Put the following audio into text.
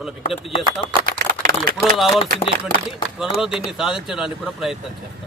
విజ్ఞప్తి చేస్తాం. ఇది ఎప్పుడో రావాల్సిందేటువంటిది, త్వరలో దీన్ని సాధించడానికి కూడా ప్రయత్నం చేస్తాం.